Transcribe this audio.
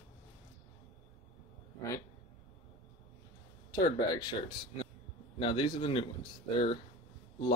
Right? Turdbag shirts. Now these are the new ones. They're